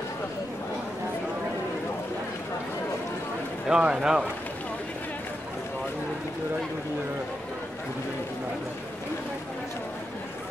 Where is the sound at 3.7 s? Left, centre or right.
Centre.